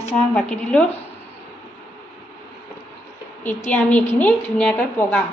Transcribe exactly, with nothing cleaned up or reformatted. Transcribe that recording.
চাওক, বাকি দিলোঁ। এতিয়া আমি এইখিনি ধুনীয়াকৈ পগাম।